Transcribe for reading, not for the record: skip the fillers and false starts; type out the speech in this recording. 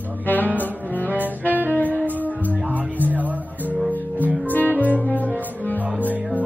20年都有啦。